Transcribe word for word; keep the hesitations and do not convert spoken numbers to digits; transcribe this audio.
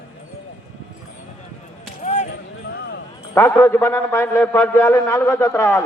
Tractor వచ్చి బండి పాయింట్లు ఏర్పాటు చేయాలి. నాలుగో జత రావాలి.